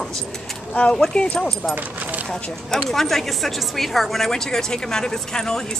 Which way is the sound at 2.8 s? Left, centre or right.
Centre.